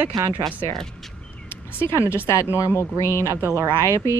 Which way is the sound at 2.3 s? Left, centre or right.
Left.